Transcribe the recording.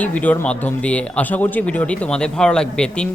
ভিডিওর মাধ্যম দিয়ে। আশা করছি ভিডিওটি তোমাদের ভালো লাগবে। 3।